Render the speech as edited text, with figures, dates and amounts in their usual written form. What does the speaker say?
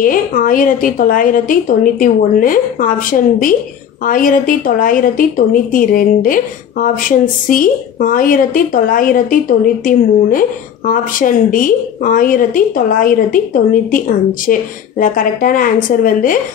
A 1991, option B 1992, option C 1993, option D 1995. இதில் கரெக்டான answer வந்து